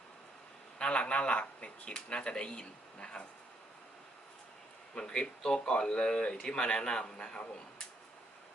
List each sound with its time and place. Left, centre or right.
0.8 s a man's voice: left
4.9 s speech: left